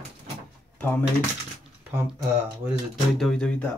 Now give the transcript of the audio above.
Pomade, what is it? www.